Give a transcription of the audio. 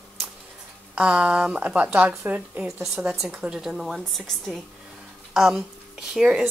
I bought dog food, so that's included in the 160. Here is